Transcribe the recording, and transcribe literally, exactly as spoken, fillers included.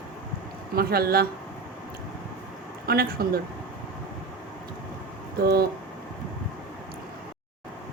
মাশাআল্লাহ, অনেক সুন্দর। তো।